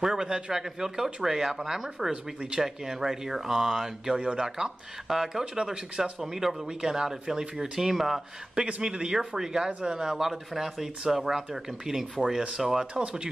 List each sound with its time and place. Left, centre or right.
0.0 s a man's voice: centre
7.9 s speech: centre
8.8 s a man's voice: right
12.9 s a man's voice: right